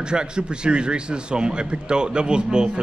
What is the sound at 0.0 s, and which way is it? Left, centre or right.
A man's voice, right.